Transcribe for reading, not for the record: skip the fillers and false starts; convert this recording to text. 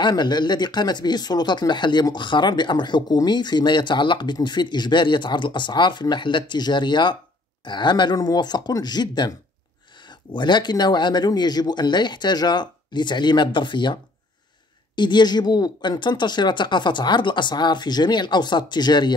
العمل الذي قامت به السلطات المحلية مؤخرا بأمر حكومي فيما يتعلق بتنفيذ إجبارية عرض الأسعار في المحلات التجارية عمل موفق جدا، ولكنه عمل يجب أن لا يحتاج لتعليمات ظرفية، إذ يجب أن تنتشر ثقافة عرض الأسعار في جميع الأوساط التجارية.